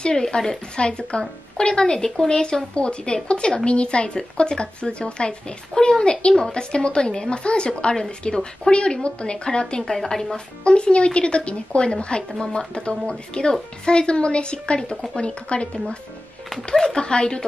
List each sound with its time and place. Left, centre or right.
0.0 s speech: centre
9.8 s speech: centre
10.3 s speech: left